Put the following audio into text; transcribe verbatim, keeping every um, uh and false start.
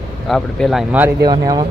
તો આપણે પહેલાં અહીં મારી દેવાની આમાં.